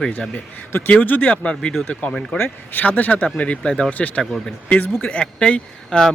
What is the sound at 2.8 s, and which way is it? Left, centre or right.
Speech, left.